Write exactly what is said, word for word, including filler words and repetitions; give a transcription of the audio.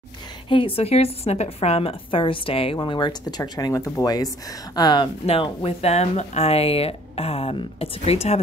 Hey, so here's a snippet from Thursday when we worked the truck training with the boys. Um, now with them, I, um, it's great to have a